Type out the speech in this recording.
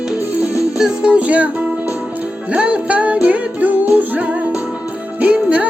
Zuzia, lalka nieduża i na